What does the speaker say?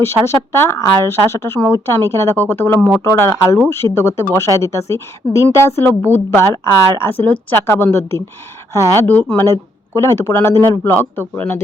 ওই 7:30, আর 7:30টার সময় উঠে আমি এখানে দেখো কতগুলো মটর আর আলু সিদ্ধ করতে বসায় দিতাছি। দিনটা আসছিল বুধবার আর আসছিল চাকা বন্ধর দিন। হ্যাঁ, মানে কইলাম তো পুরানো দিনের ব্লগ, তো পুরানো।